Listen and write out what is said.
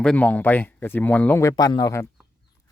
เป็นหม่องไปก็สิมวนลงไปปั่นเอาครับ